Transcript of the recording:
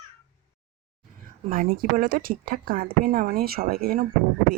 মানে কি বলতো, ঠিকঠাক কাঁদবে না, মানে সবাইকে যেন বকবে।